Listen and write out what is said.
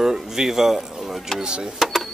Viva la Juicy.